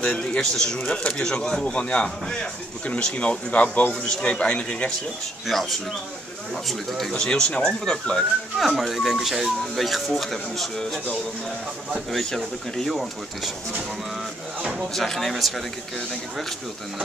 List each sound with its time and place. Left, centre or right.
0.0 s speech: centre
3.9 s speech: centre
5.5 s speech: centre
7.2 s speech: centre
8.5 s speech: centre
15.0 s speech: centre